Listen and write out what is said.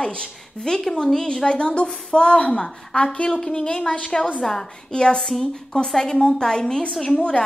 Vik Muniz vai dando forma àquilo que ninguém mais quer usar e assim consegue montar imensos murais.